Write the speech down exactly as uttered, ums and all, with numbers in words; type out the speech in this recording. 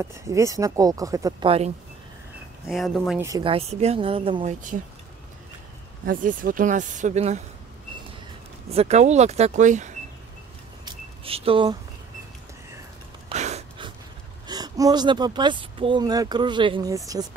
Весь в наколках этот парень. А я думаю, нифига себе, надо домой идти. А здесь вот у нас особенно закоулок такой, что можно попасть в полное окружение. Сейчас.